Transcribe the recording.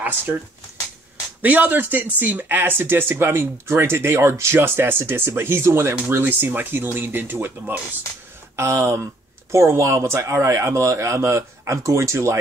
Bastard. The others didn't seem as sadistic, but I mean, granted, they are just as sadistic, but he's the one that really seemed like he leaned into it the most. Poor Juan was like, all right, I'm going to